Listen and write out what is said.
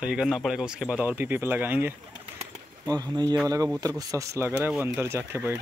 सही करना पड़ेगा, उसके बाद और भी पीप लगाएंगे। और हमें ये वाला कबूतर कुछ सस लग रहा है, वो अंदर जाके बैठ।